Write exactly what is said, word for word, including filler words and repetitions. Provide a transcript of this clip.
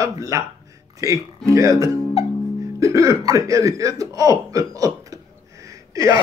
Jävla tecken. Nu blir det ju ett avbrott. I.